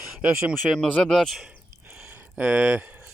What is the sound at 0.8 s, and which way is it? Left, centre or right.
Speech, left.